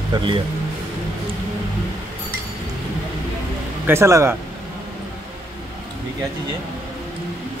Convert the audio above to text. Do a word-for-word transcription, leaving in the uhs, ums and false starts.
कर लिया। कैसा लगा? ये क्या चीज़ है?